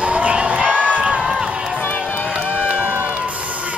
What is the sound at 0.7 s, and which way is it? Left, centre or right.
Music, right.